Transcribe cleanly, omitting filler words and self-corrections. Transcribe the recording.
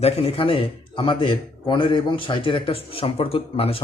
দেখেন, এখানে আমাদের 15 এবং 60-এর একটা সম্পর্ক মানে।